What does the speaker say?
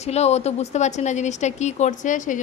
ও তো বুঝতে পারছে না জিনিসটা কি করছে, সেই।